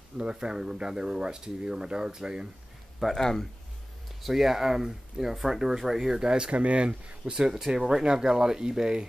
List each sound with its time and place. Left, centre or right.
0.2 s speech: right
3.0 s speech: centre
4.2 s speech: centre
6.2 s speech: right
6.5 s speech: right; by 9.0 s centre